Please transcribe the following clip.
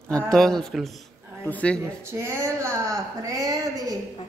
A todos tus hijos. A Chela, a Freddy.